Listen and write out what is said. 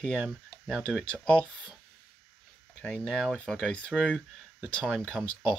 PM, now do it to off. Okay, now if I go through, the time comes off.